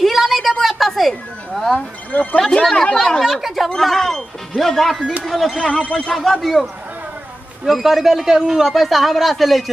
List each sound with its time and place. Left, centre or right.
0.0 s a sound: centre
1.8 s speech: left
3.3 s a sound: centre
3.7 s music: centre
5.2 s speech: centre
5.6 s speech: centre
6.1 s speech: centre